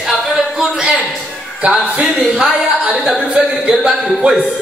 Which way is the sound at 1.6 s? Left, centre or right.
Right.